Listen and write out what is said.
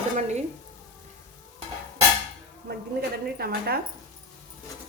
చూద్దామండి, మగ్గింది కదండి టమాటా.